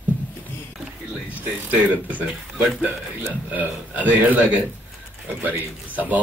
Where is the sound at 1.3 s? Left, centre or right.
Right.